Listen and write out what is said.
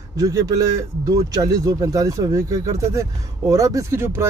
जो कि पहले 240 245 में बिका करते थे और अब इसकी जो प्राइस।